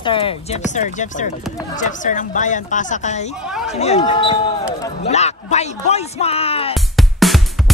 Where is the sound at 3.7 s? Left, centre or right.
Centre.